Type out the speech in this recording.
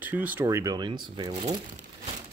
Two-story buildings available.